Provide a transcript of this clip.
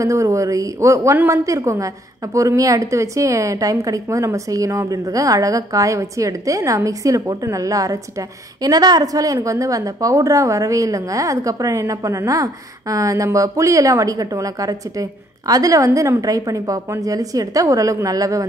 வந்து ஒரு 1 மந்த் இருக்குங்க. நான் பொறுமையாக எடுத்து வச்சு டைம் கிடைக்கும் போது நம்ம செய்யணும் அப்படின்றத அழகாக காய வச்சு எடுத்து நான் மிக்சியில் போட்டு நல்லா அரைச்சிட்டேன். என்னதான் அரைச்சாலும் எனக்கு வந்து அந்த பவுடராக வரவே இல்லைங்க. அதுக்கப்புறம் என்ன பண்ணேன்னா, நம்ம புளியெல்லாம் வடிகட்டுவோம்ல கரைச்சிட்டு, அதில் வந்து நம்ம ட்ரை பண்ணி பார்ப்போம்னு ஜலிச்சு எடுத்தால் ஓரளவுக்கு நல்லாவே.